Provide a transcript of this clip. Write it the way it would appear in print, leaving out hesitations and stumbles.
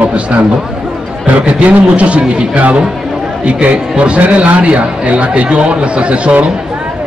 Protestando, pero que tiene mucho significado y que por ser el área en la que yo las asesoro.